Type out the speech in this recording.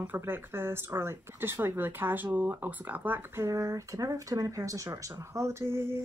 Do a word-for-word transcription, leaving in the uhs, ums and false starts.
For breakfast or like just for like really casual. I also got a black pair. Can never have too many pairs of shorts on holiday.